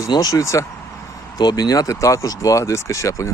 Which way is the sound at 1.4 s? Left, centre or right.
Left.